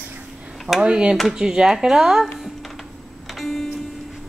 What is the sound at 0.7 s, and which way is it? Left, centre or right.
Speech, centre.